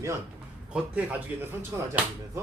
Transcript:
겉에 가죽에는 상처가 나지 않으면서.